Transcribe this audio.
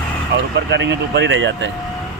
और ऊपर करेंगे तो ऊपर ही रह जाता है।